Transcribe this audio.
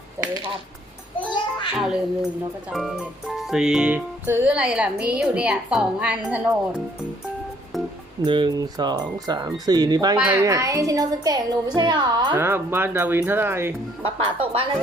ซื้อครับ อ้าวลืมนกกระจอกเทศ สี่ ซื้ออะไรล่ะ มีอยู่เนี่ยสองอันโฉนด หนึ่งสองสามสี่นี่บ้านใครเนี่ย ป้าชินโนสุเกะหนูไม่ใช่หรอ อ้าวบ้านดาวินเท่าไหร่ ป้าป๋าตกบ้าน